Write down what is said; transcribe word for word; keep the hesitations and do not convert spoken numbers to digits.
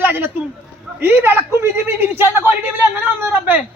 അജിലത്തും ഈ വിളക്കും വിധി വിനിച്ചേട്ട കൊല്ലി ടീമിൽ എങ്ങനെ വന്നു റബ്ബേ?